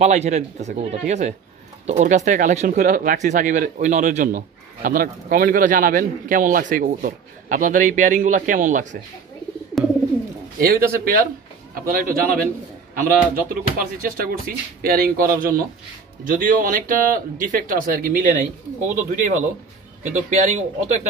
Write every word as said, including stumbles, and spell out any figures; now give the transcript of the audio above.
পালাই ছেড়ে দিতেছে কবুতর, ঠিক আছে? তো ওর কাছ থেকে কালেকশন করে রাখছি সাকিবের ওই নরের জন্য। আপনারা কমেন্ট করে জানাবেন কেমন লাগছে এই কবুতর, আপনাদের এই পেয়ারিংগুলো কেমন লাগছে। এই হইতেছে পেয়ার, আপনারা একটু জানাবেন। আমরা যতটুকু পারছি চেষ্টা করছি পেয়ারিং করার জন্য, যদিও অনেকটা ডিফেক্ট আছে আর কি, মিলে নাই। কবুতর দুইটাই ভালো, কিন্তু পেয়ারিং অত একটা।